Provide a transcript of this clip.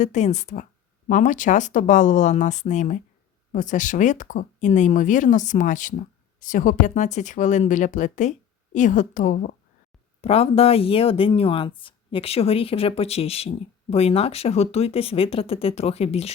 Дитинства. Мама часто балувала нас ними, бо це швидко і неймовірно смачно. Всього 15 хвилин біля плити і готово. Правда, є один нюанс, якщо горіхи вже почищені, бо інакше готуйтесь витратити трохи більше.